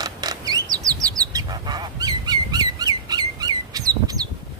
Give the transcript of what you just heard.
(no speech)